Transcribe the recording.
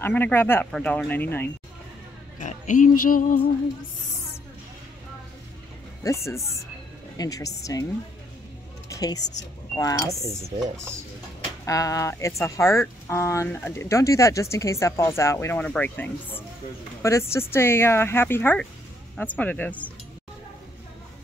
I'm going to grab that for $1.99. Got angels. This is interesting. Cased glass. What is this? It's a heart on, don't do that just in case that falls out. We don't want to break things. But it's just a happy heart. That's what it is.